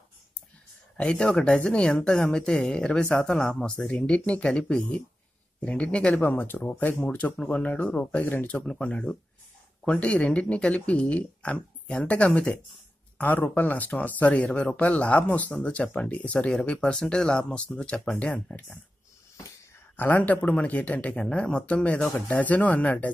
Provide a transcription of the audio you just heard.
అయితే ఒక డజను ఎంత అమ్మితే 20% లాభం వస్తుంది? రెండింటినీ కలిపి అమ్మచ్చు. రూపాయికి 3 చొప్పున కొన్నాడు, రూపాయికి 2 చొప్పున కొన్నాడు. కొంటే ఈ రెండింటినీ కలిపి ఎంతకు అమ్మితే 6 రూపాయలు నష్టం, సారీ 20 రూపాయలు లాభం వస్తుందో చెప్పండి, సారీ 20% లాభం వస్తుందో చెప్పండి అంటున్నాడు. కానీ అలాంటప్పుడు మనకి ఏంటంటే కన్నా మొత్తం మీద ఒక డజను అన్నాడు.